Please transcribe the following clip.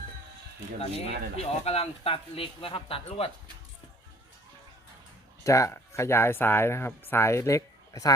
ตอนนี้พี่อ๋อกำลังตัดเหล็กนะครับ ตัดลวด จะขยายสายนะครับ สายเล็กสาย